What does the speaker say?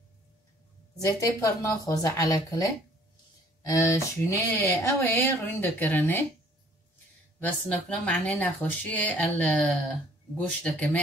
زيتي پر ناخوزه على كله. شونه اوه روین دکرنه. بس نکنه معنی نخوشی ال گوشت دکمه.